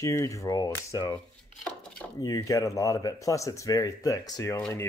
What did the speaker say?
Huge rolls, so you get a lot of it. Plus it's very thick, so you only need